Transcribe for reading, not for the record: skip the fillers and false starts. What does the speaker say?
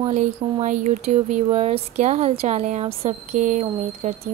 वालेकुम my YouTube viewers, क्या हाल चाल है आप सबके। उम्मीद करती हूँ।